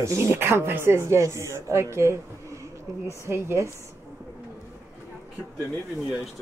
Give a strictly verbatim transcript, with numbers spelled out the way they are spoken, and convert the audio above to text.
Mini camper says yes. Okay. If you say yes. Kippt der nicht, wenn ich einsteige?